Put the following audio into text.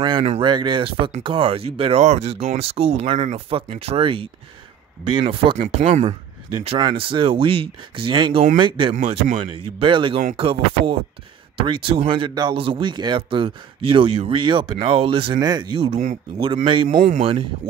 Around in ragged ass fucking cars. You better off just going to school, learning a fucking trade, being a fucking plumber, than trying to sell weed, because you ain't gonna make that much money. You barely gonna cover $400, $300, $200 a week after, you know, you re-up and all this and that. You would have made more money.